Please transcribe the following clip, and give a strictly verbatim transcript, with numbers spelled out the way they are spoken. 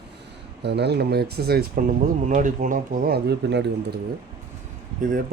அதனால் நம்ம எக்ஸசைஸ் பண்ணும்போது முன்னாடி போனால் போதும், அதுவே பின்னாடி வந்துடுது. இது எப்படி?